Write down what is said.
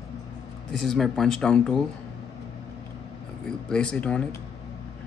This is my punch down tool. We'll place it on it.